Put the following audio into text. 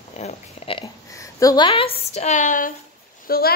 Okay. The last